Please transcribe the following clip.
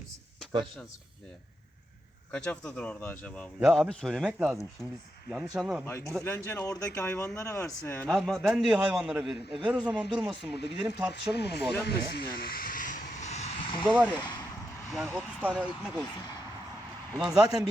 Kaç şans küfleye? Kaç haftadır orada acaba bunlar? Ya abi söylemek lazım. Şimdi biz yanlış anlama. Ay Burada küfleneceğini oradaki hayvanlara verse yani. Ha, ben diyor hayvanlara verin. E ver o zaman, durmasın burada. Gidelim tartışalım bunu bu adamla ya. Küflenmesin yani. Şurada var ya. Yani 30 tane ekmek olsun. Ulan zaten bir